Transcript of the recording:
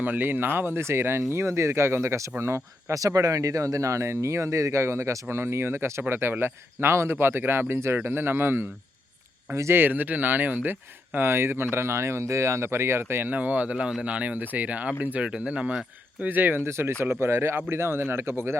மல்லி, நான் வந்து செய்கிறேன், நீ வந்து எதுக்காக வந்து கஷ்டப்படணும், கஷ்டப்பட வேண்டியதை வந்து நான், நீ வந்து எதுக்காக வந்து கஷ்டப்படணும், நீ வந்து கஷ்டப்பட தேவையில்ல, நான் வந்து பார்த்துக்கிறேன் அப்படின்னு சொல்லிட்டு வந்து நம்ம விஜய் இருந்துட்டு நானே வந்து இது பண்ணுறேன், நானே வந்து அந்த பரிகாரத்தை என்னவோ அதெல்லாம் வந்து நானே வந்து செய்கிறேன் அப்படின்னு சொல்லிட்டு வந்து நம்ம விஜய் வந்து சொல்ல போகிறாரு. அப்படி தான் வந்து நடக்க போகுது.